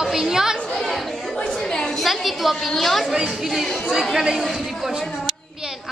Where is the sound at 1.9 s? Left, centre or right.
Centre.